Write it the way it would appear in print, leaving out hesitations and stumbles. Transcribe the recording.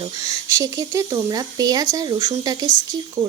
সেক্ষেত্রে তোমরা পেঁয়াজ আর রসুনটাকে স্কিপ।